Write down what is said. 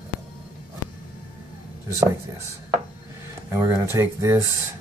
Just like this. And we're going to take this.